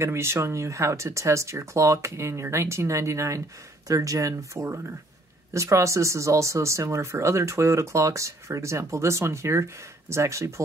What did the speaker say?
Going to be showing you how to test your clock in your 1999 third gen 4Runner. This process is also similar for other Toyota clocks. For example, this one here is actually pulled.